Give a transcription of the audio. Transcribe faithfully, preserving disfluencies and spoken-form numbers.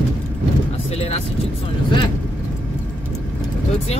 Acelerar sentido São José. Eu tô desenrolando.